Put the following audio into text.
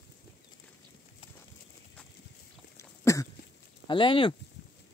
Haleniu.